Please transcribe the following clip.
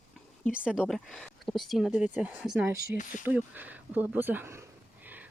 І все добре. Хто постійно дивиться, знає, що я цю тую глобоза.